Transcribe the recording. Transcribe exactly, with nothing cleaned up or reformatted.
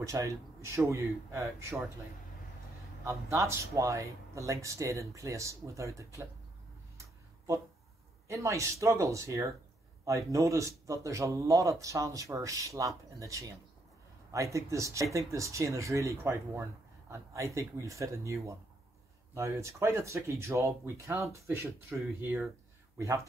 which I'll show you uh, shortly. And that's why the link stayed in place without the clip. But in my struggles here, I've noticed that there's a lot of transverse slap in the chain. I think this, I think this chain is really quite worn, and I think we'll fit a new one. Now, it's quite a tricky job. We can't fish it through here. We have to